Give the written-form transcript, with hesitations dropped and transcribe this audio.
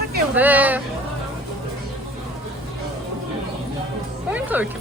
네. 포인트 왜 이렇게.